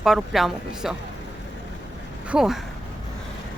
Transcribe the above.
Пару плямок і все. Фу.